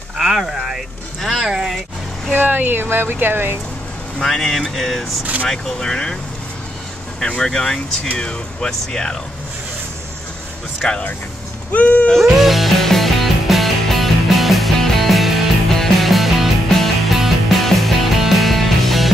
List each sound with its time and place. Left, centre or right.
0.2 s a sound: centre
1.2 s speech: centre
2.3 s speech: right
4.2 s speech: centre
7.2 s speech: centre
11.7 s speech: left
12.4 s music: centre